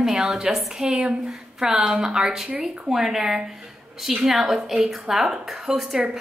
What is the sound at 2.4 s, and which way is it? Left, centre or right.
Speech, right.